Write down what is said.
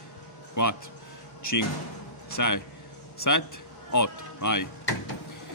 4, 5, 6, 7, 8, vai.